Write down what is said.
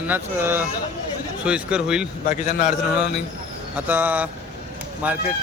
त्यांनाच सोयीस्कर होईल, बाकीच्यांना अडचण होणार नाही. आता मार्केट.